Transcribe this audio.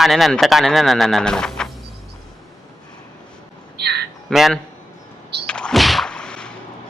ารไอ้นั่น จัดการไอ้นั่น นั่น นั่น นั่น แม่น